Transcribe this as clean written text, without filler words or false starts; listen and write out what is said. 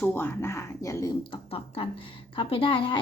ทัวร์นะคะ อย่าลืมตอกๆกันเข้าไปได้นะคะ